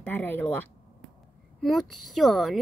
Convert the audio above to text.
Epäreilua. Mut joo,